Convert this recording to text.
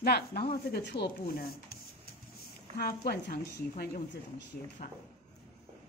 那然后这个错部呢，他惯常喜欢用这种写法。